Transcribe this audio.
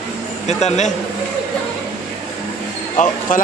นี่ตันนี่ เอาถอยหลัง.